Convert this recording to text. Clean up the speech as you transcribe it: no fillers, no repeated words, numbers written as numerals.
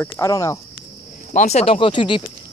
I don't know. Mom said don't go too deep.